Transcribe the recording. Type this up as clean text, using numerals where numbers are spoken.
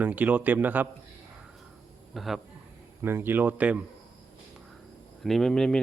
1 กิโลเต็มนะครับ 1 กิโลเต็ม อันนี้ไม่